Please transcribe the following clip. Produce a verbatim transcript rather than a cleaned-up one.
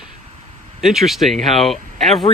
Interesting how every